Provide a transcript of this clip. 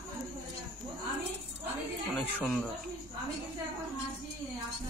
অনেক সুন্দর।